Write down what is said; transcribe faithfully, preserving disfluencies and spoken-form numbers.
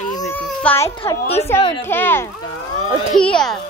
Five thirty से उठे उठी है।